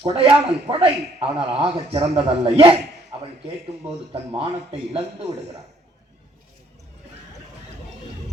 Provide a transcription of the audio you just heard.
கொடையாளன் கொடை, ஆனால் ஆகச் சிறந்ததல்ல. ஏன்? அவன் கேட்கும் போது தன் மானத்தை இழந்து விடுகிறான்.